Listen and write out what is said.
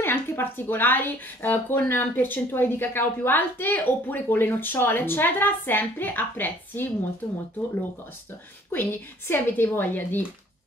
Anche particolari, con percentuali di cacao più alte oppure con le nocciole eccetera, sempre a prezzi molto molto low cost. Quindi se avete voglia di